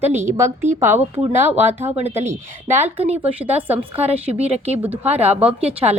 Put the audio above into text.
ಭಕ್ತಿ ಭಾವಪೂರ್ಣ ವಾತಾವರಣದಲ್ಲಿ ನಾಲ್ಕನೇ ವರ್ಷದ ಸಂಸ್ಕಾರ ಶಿಬಿರಕ್ಕೆ ಬುಧವಾರ ಭವ್ಯ ಚಾಲನೆ.